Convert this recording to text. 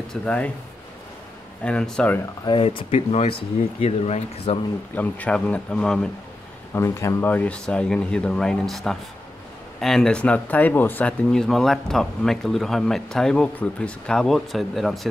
Today, and I'm sorry, it's a bit noisy here, hear the rain, because I'm traveling at the moment. I'm in Cambodia, so you're gonna hear the rain and stuff. And there's no table, so I had to use my laptop, make a little homemade table, put a piece of cardboard so they don't see.